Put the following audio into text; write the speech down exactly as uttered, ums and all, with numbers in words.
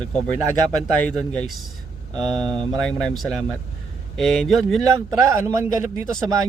Recover. Naagapan tayo doon, guys. Uh, maraming maraming salamat. And yun, yun lang. Tara, ano man ganap dito, samahan.